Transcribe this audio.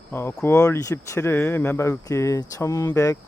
9월 27일 맨발 걷기.